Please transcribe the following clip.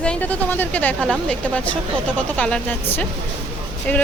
ডিজাইনটা তো তোমাদেরকে দেখালাম, দেখতে পাচ্ছ কত কত কালার যাচ্ছে। এগুলো।